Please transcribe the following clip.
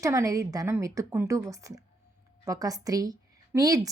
అనేది ధనం వెతుక్కుంటూ వస్తుంది. ఒక స్త్రీ మీ